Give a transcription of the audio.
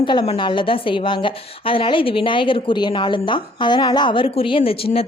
புதன்கிழமை நாளில் தான் செய்வாங்க. அதனால் இது விநாயகருக்குரிய நாளும் தான். அதனால் அவருக்குரிய இந்த சின்ன.